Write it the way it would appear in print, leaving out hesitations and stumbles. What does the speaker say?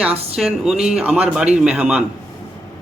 আসছেন, উনি আমার বাড়ির মেহমান।